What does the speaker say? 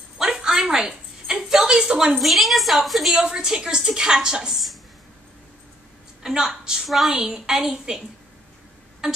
What if I'm right, and Philby's the one leading us out for the overtakers to catch us? I'm not trying anything. I'm